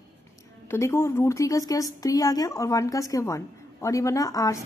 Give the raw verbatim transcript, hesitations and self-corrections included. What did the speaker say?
तो देखो root three का स्क्वायर थ्री आ गया और वन का स्क्वायर वन, और ये बना आर।